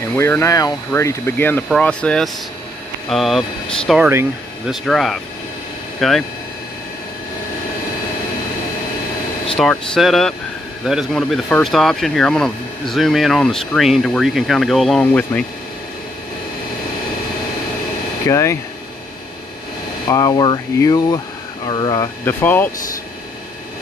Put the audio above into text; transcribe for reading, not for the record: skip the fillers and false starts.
And we are now ready to begin the process of starting this drive. Okay. Start setup. That is going to be the first option here. I'm going to zoom in on the screen to where you can kind of go along with me. Okay. Our defaults.